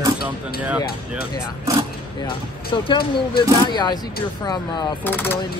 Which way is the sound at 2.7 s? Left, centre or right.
Centre.